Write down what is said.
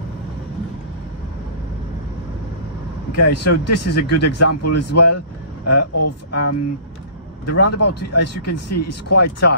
Okay, so this is a good example as well of the roundabout. As you can see, is quite tight.